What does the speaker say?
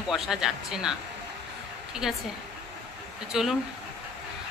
বসা যাচ্ছে না, ঠিক আছে। তো চলুন।